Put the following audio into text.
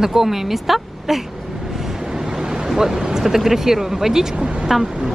Знакомые места. Вот, сфотографируем водичку. Там.